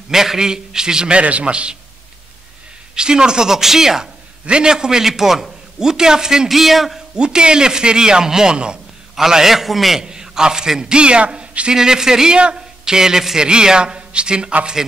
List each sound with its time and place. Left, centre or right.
0.1 s a man's voice: centre
2.9 s a man's voice: centre
7.2 s a man's voice: centre
10.0 s a man's voice: centre